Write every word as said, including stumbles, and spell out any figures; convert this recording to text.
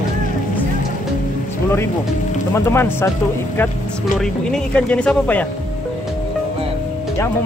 sepuluh ribu. Teman-teman, satu ikat sepuluh ribu. Ini ikan jenis apa Pak ya? Yang.